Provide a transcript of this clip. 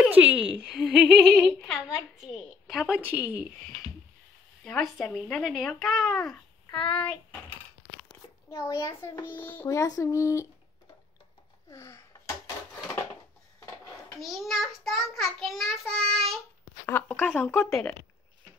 ち。タバチ。タボチ。よし、じゃあみんなで寝ようか。はーい。じゃあおやすみ。おやすみ。みんな布団かけなさい。あ、お母さん怒ってる。